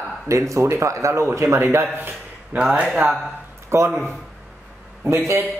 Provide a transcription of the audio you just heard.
đến số điện thoại Zalo trên màn hình đây. Đấy, còn mình sẽ